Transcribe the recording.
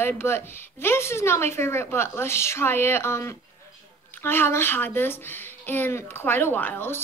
But this is not my favorite, but let's try it. I haven't had this in quite a while.